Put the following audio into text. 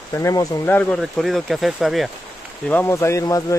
Tenemos un largo recorrido que hacer todavía y vamos a ir más luego.